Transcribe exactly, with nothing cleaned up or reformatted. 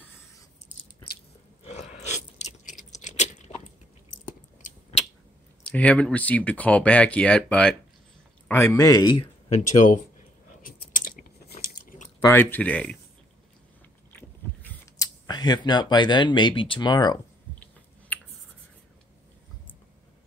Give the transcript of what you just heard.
I haven't received a call back yet, but I may until five today. If not by then, maybe tomorrow.